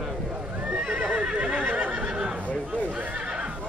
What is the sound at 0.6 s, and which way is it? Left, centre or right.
Neigh, right.